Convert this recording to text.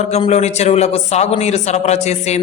వర్గంలోని చెరువులకు సాగునీరు సరఫరా చేసేందుకు.